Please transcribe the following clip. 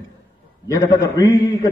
Ïa kata ka ri ka